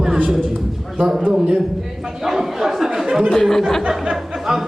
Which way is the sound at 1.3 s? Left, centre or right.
Centre.